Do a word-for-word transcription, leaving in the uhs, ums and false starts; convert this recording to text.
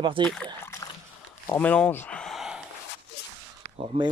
C'est parti. On mélange. On mélange.